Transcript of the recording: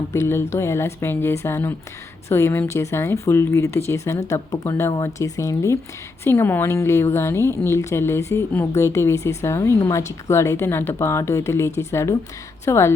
పిల్లలతో ఎలా స్పెండ్ చేశాను, సో ఏమేమి చేశానని ఫుల్ వీడియోతో చేశాను, తప్పకుండా వాచ్ చేసేయండి. సో ఇంకా మార్నింగ్ లేవు కానీ నీళ్ళు చల్లేసి ముగ్గు అయితే వేసేసాను. ఇంకా మా చిక్కుగాడు అయితే నాతో పాటు అయితే లేచేసాడు. సో వాళ్ళు.